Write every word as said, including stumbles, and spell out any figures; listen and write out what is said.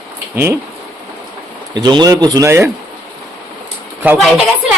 হুম, এ জঙ্গলের কচু না এ? খাও খাও। বাড়িতে গেছিলাম।